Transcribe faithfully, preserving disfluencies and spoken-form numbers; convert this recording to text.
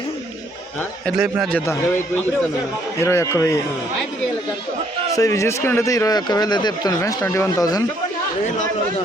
ఎట్లా చెప్పినారు జత? ఇరవై ఒక్క వెయ్యి. సో ఇవి చూసుకున్నట్టయితే ఇరవై ఒక్క వేలు అయితే చెప్తున్నాను friends, twenty one thousand.